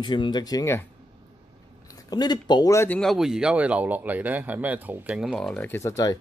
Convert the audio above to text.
全唔值錢嘅。咁呢啲寶咧，點解會而家會留落嚟咧？係咩途徑咁落嚟？其實就係。